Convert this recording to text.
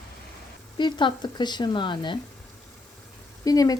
1 tatlı kaşığı nane, 1 yemek